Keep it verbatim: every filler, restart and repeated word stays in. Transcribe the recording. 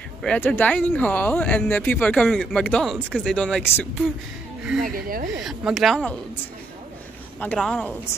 We're at our dining hall and the people are coming with McDonald's because they don't like soup. McDonald's. McDonald's. McDonald's.